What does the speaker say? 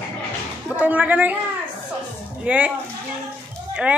Butong nga gani. Yeah.